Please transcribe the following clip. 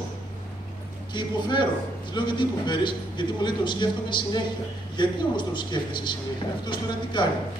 Και υποφέρω. Της λέω, γιατί υποφέρεις; Γιατί μου λέει, τον σκέφτομαι συνέχεια. Γιατί όμως τον σκέφτεσαι συνέχεια; Αυτός τώρα τι κάνει;